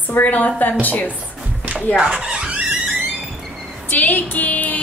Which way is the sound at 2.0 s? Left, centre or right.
Centre.